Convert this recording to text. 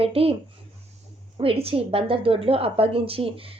విడిచి బందర్ దొడ్లో అప్పగించి.